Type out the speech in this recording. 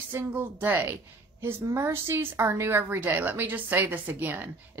Single day. His mercies are new every day. Let me just say this again.